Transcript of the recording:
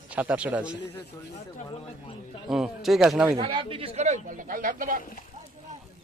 700-800টা আছে। ঠিক আছে, নামিয়ে দিন।